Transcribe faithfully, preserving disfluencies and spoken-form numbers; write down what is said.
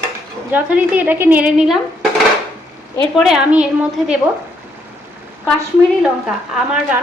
যথারীতি এটাকে নেড়ে নিলাম। এরপরে আমি এর মধ্যে দেব কাশ্মীরি লঙ্কা। আমার।